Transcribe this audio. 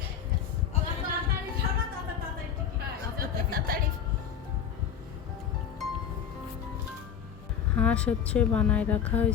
হাঁস হচ্ছে বানায় রাখা হয়েছে।